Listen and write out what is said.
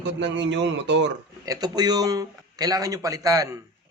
Likod ng inyong motor. Ito po yung kailangan nyo palitan.